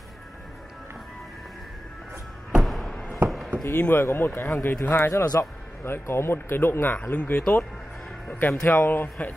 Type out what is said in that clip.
Thì i10 có một cái hàng ghế thứ hai rất là rộng. Đấy, có một cái độ ngả lưng ghế tốt, kèm theo hệ.